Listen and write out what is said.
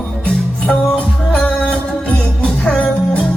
โสภาอีกทั้ง